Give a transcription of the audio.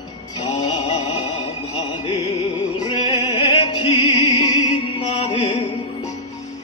밤하늘에 빛나는.